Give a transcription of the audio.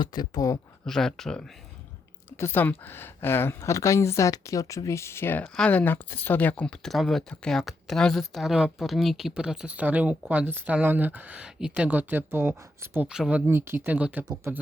Typu rzeczy. To są organizerki oczywiście, ale na akcesoria komputerowe, takie jak tranzystory, oporniki, procesory, układy scalone i tego typu współprzewodniki, tego typu.